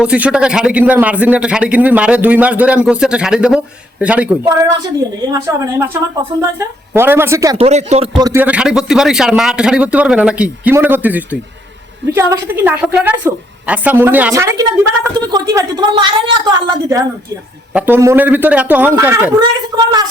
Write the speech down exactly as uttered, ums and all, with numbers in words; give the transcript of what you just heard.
পঁচিশশো টাকা শাড়ি কিনবি আর মার্জিন একটা শাড়ি কিনবি, মারে দুই মাস ধরে আমি করছি একটা শাড়ি দেবো, এ শাড়ি কই? পরের মাসে দিয়ে নেই, এই মাসে হবে না, এই মাসে আমার পছন্দ হয়েছে। পরের মাসে কেন? তোর তোর তোর তুই একটা শাড়ি পরতে পারিস আর মা একটা শাড়ি পরতে পারবে না নাকি? কি মনে করতেছিস তুই? তুমি কি আমার সাথে কি নাটক লাগাইছো? আচ্ছা মুন্নি, আমি শাড়ি কিনা দিবা না তো তুমি করতে পারতে, তোমার মারে নিয়ে তো আল্লাহ দিতে কি আছে? তা তোর মনের ভিতরে এত অহংকার কেন? মা বুড়ো হয়ে গেছে, তোমার মা।